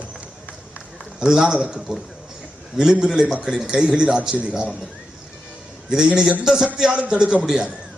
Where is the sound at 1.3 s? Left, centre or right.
Centre.